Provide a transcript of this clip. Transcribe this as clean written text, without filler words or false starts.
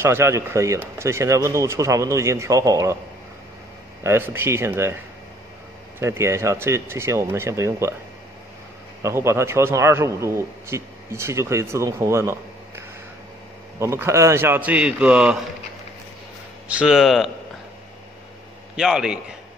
上下就可以了。这现在温度，出厂温度已经调好了，SP 现在再点一下，这些我们先不用管，然后把它调成25度，仪器就可以自动控温了。我们看一下这个是压力。